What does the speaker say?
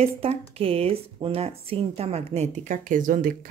Esta que es una cinta magnética, que es donde